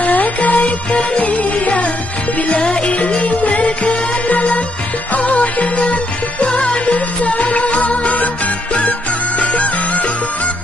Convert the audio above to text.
Sebagai pria bila ingin berkenalan, oh dengan wanita.